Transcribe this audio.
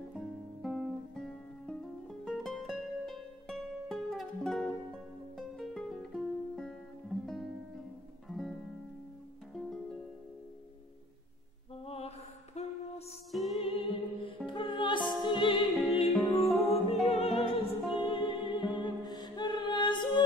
Ах, прости, прости, любезный.